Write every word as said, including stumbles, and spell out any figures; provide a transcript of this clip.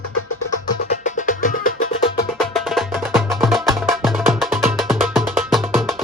(no speech)